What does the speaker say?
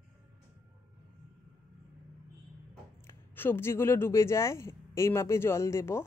সবজিগুলো ডুবে যায় এই মাপে জল দেব।